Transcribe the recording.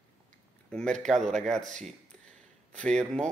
Un mercato, ragazzi, fermo.